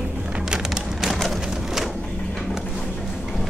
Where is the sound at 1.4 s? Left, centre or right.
Centre.